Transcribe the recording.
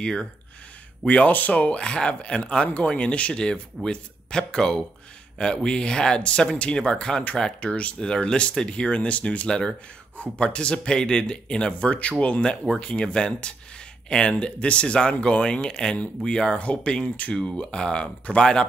Year. We also have an ongoing initiative with Pepco. We had 17 of our contractors that are listed here in this newsletter who participated in a virtual networking event, and this is ongoing, and we are hoping to provide